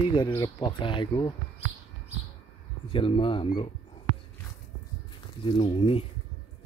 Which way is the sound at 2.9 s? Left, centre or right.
Left.